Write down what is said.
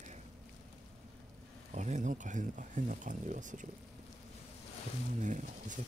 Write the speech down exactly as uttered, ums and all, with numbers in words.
あれなんか変、変な感じがする。これはね、穂先。